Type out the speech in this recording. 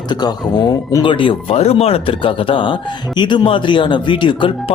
உங்களுடைய வருமானத்திற்காக தான் இது மாதிரியான வீடியோக்கள்.